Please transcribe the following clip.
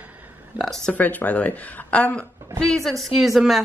That's the fridge, by the way. Please excuse the mess.